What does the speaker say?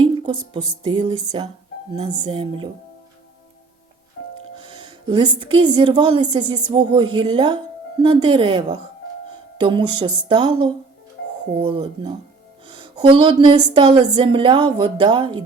Спустилися на землю. Листки зірвалися зі свого гілля на деревах, тому що стало холодно. Холодною стала земля, вода і